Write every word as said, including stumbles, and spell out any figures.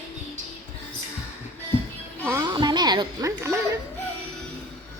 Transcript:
อ๋อแม่แม่ลูกมามามา